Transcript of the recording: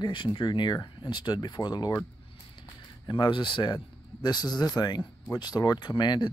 Congregation drew near and stood before the Lord. And Moses said, "This is the thing which the Lord commanded.